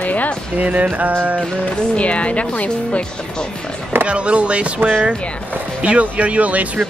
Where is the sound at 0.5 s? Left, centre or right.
Right.